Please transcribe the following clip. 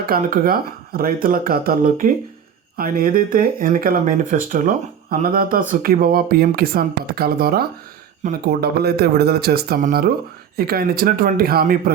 కానుకగా రైతుల ఖాతాల్లోకి ఆయన ఏదైతే ఎన్నికల మేనిఫెస్టోలో అన్నదాత సుఖీభవ, పిఎం కిసాన్ పథకాల ద్వారా మనకు డబ్బులు అయితే విడుదల చేస్తామన్నారు. ఇక ఆయన ఇచ్చినటువంటి హామీ.